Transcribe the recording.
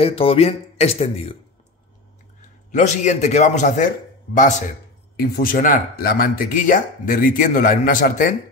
Todo bien extendido. Lo siguiente que vamos a hacer va a ser infusionar la mantequilla derritiéndola en una sartén.